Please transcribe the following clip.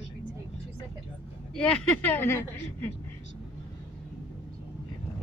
We take 2 seconds. Yeah.